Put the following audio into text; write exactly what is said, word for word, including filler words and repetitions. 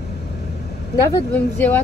Nawet bym wzięła.